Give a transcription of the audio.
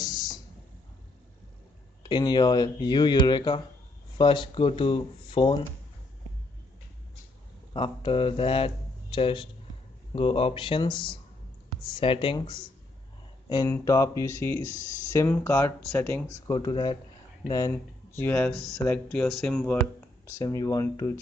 In your Yu Yureka, first go to phone. After that, just go options, settings. In top you see SIM card settings, go to that. Then you have select your SIM, what SIM you want to.